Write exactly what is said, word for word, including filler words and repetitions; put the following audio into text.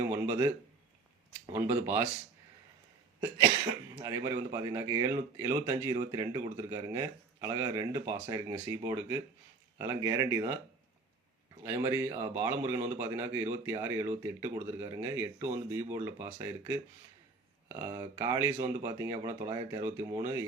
ஒன்பது ஒன்பது பாஸ். அதே மாதிரி வந்து பார்த்தீங்கன்னாக்கா எழுநூற்றி எழுபத்தஞ்சி இருபத்தி ரெண்டு கொடுத்துருக்காருங்க. அழகாக ரெண்டு பாஸ் ஆகிருக்குங்க சி போர்டுக்கு. அதெல்லாம் கேரண்டி தான். அதே மாதிரி பாலமுருகன் வந்து பார்த்தீங்கன்னாக்கா இருபத்தி ஆறு எழுபத்தி எட்டு கொடுத்துருக்காருங்க. எட்டு வந்து பி போர்டில் பாஸ் ஆகிருக்கு. காலேஜ் வந்து பார்த்தீங்க அப்படின்னா தொள்ளாயிரத்தி அறுபத்தி மூணு.